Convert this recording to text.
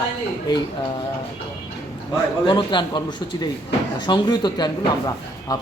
এই গণত্রাণ কর্মসূচির এই সংগৃহীত ত্রাণগুলো আমরা।